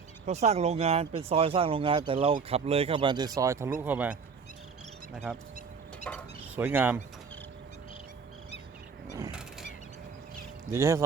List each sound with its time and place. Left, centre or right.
0.3 s speech: right; by 5.4 s centre
6.1 s a sound: centre
6.6 s speech: centre
10.7 s speech: centre